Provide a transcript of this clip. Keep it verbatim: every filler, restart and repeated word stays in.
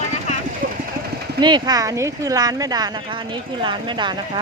นี่ค่ะ อันนี้คือร้านแม่ดานะคะ อันนี้คือร้านแม่ดานะคะ